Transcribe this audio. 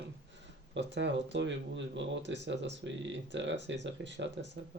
Проте готові будуть боротися за свої інтереси і захищати себе.